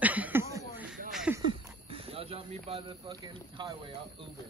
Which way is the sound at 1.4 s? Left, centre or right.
Centre.